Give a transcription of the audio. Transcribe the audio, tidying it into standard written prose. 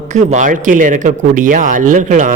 வாழ்க்கையில் இருக்கக்கூடிய அல்லல்கள்.